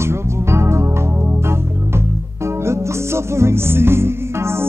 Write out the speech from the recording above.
Trouble. Let the suffering cease.